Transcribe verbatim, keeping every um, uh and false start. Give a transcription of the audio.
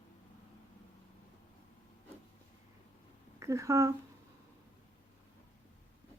Kyha.